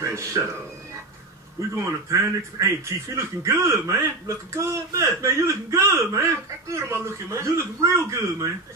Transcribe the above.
Man, shut up. We going to Panda. Hey, Keith, you looking good, man. You looking good, man. Man, you looking good, man. How good am I looking, man? You looking real good, man.